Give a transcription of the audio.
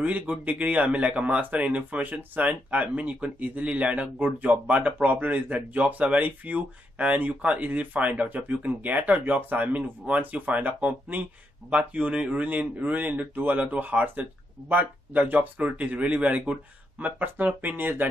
Really good degree, I mean like a master in information science, I mean you can easily land a good job. But the problem is that jobs are very few and you can't easily find a job. You can get a job, I mean once you find a company, but you really, really need to do a lot of hard search. But the job security is really very good. My personal opinion is that